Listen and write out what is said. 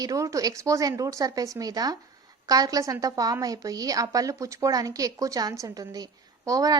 ఈ route expose అయిన route surface మీద కాల్కులస్ అంతా ఫామ్ అయిపోయి ఆ పళ్ళు పుచ్చిపోవడానికి ఎక్కువ ఛాన్స్ ఉంటుంది. ఓవరాల్.